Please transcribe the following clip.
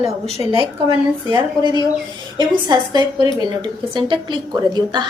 অবশ্যই like, comment, share করে দিও এবং সাবস্ক্রাইব করে বেল নোটিফিকেশানটা ক্লিক করে দিও।